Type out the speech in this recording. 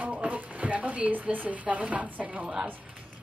Oh, forgot about these. That was not the second roll. That was.